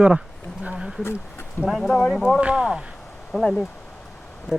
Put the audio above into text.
പറ. കൊള്ളാല്ലേ?